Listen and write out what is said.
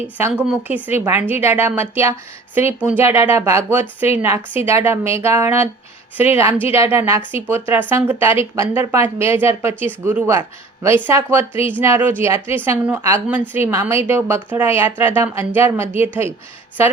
સંઘમુખી શ્રી ભાણજી દાડા મતિયા, શ્રી પૂંજા દાડા ભાગવત, શ્રી નાક્ષી દાડા મેઘાણંદ, શ્રી રામજી દાડા નાક્ષી પોત્રા સંઘ. તારીખ 15/5/2025 ગુરુવાર, વૈશાખ વદ ત્રીજના રોજ યાત્રી સંઘનું આગમન શ્રી મામઈદેવ બગથળા યાત્રાધામ અંજાર મધ્યે થયું.